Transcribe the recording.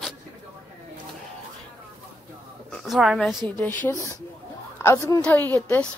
Sorry, messy dishes. I was going to tell you to get this.